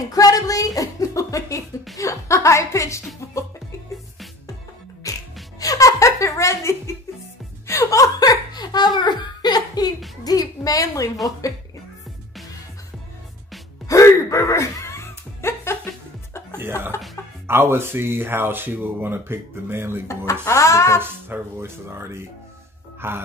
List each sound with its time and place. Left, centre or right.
0.0 s a woman's voice: left
5.1 s music: left
5.6 s laughter: left
7.6 s chuckle: left
8.9 s a sound: left
10.2 s a sound: left
13.8 s music: left
16.5 s music: right
17.5 s speech: right
20.4 s a woman's voice: left
21.0 s speech: right
22.9 s music: right